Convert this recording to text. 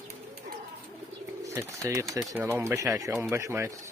Seçsə yığsa içindən 15 erkək, 15 mayıt.